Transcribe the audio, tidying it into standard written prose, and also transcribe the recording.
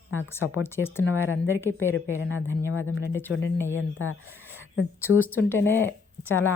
నాకు సపోర్ట్ చేస్తున్న వారందరికీ పేరు పేరున ధన్యవాదములండి. చూడండి, నెయ్యి ఎంత చూస్తుంటేనే చాలా.